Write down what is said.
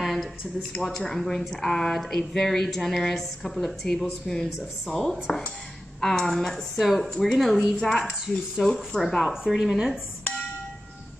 And to this water, I'm going to add a very generous couple of tablespoons of salt. So we're gonna leave that to soak for about 30 minutes.